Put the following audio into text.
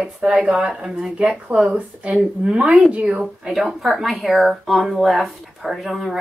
That I got. I'm gonna get close, and mind you, I don't part my hair on the left, I part it on the right.